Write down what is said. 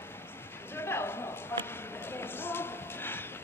Is there a bell or not? Yes.